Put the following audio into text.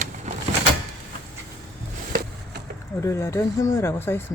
월요일날은 휴무라고 써있습니다.